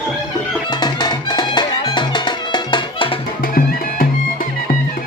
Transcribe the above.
(no speech)